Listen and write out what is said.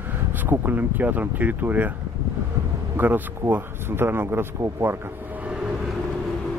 С кукольным театром территория городского, центрального городского парка.